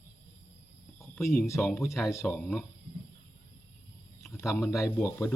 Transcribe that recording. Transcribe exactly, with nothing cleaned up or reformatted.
ผู้หญิงสองผู้ชายสองเนาะ ตามบันไดบวกไปด้วย